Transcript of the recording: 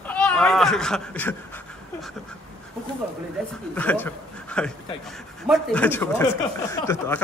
あここがこれ大好きでしょ。はい。待って。大丈夫ですか。ちょっと。